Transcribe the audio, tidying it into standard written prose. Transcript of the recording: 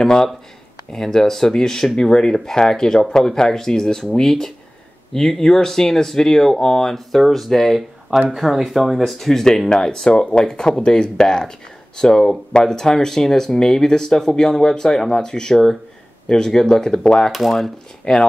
Them up, and so these should be ready to package. I'll probably package these this week. You are seeing this video on Thursday. I'm currently filming this Tuesday night, so like a couple days back. So by the time you're seeing this, maybe this stuff will be on the website. I'm not too sure. There's a good look at the black one, and